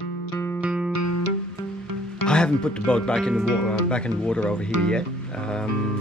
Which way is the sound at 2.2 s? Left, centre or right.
Left.